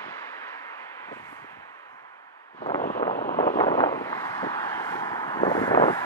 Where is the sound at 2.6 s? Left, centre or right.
Left.